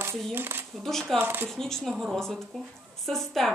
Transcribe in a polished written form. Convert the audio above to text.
В дужках технічного розвитку систем.